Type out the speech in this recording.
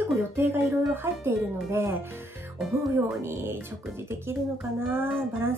結構予定がいろいろ入っているので、思うように食事できるのかな、バランス。